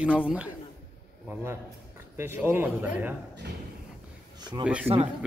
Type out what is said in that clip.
Yine bunlar. Vallahi 45 olmadı daha ya. Şuna baksana. 5 günlük.